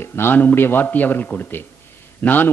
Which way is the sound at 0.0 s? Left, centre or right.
Left.